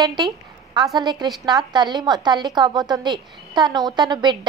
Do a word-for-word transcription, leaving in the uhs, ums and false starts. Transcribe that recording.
ఏంటి అసలు కృష్ణ తల్లి తల్లి కాబోతుంది, తను తను బిడ్డ.